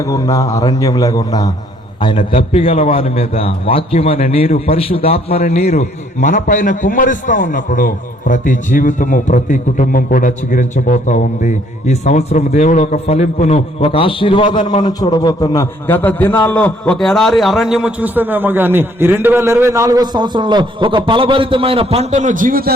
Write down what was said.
ఉన్నా, అరణ్యంలాగా ఉన్నా, ఆయన దప్పిగల వాని మీద వాక్యం అనే నీరు, పరిశుద్ధాత్మ అనే నీరు మన పైన కుమ్మరిస్తా ఉన్నప్పుడు ప్రతి జీవితము, ప్రతి కుటుంబం కూడా చిగురించబోతా ఉంది. ఈ సంవత్సరం దేవుడు ఒక ఫలింపును, ఒక ఆశీర్వాదాన్ని మనం చూడబోతున్నా. గత దినాల్లో ఒక ఎడారి అరణ్యము చూస్తామేమో కానీ ఈ 2024 సంవత్సరంలో ఒక ఫలభరితమైన పంటను జీవితాన్ని.